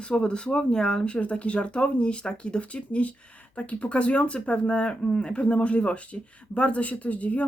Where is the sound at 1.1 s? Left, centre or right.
Left.